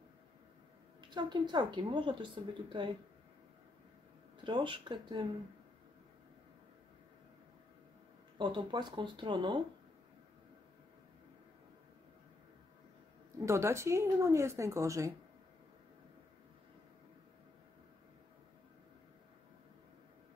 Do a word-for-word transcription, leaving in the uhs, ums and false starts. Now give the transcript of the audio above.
Całkiem, całkiem. Można też sobie tutaj troszkę tym, o, tą płaską stroną dodać i no nie jest najgorzej.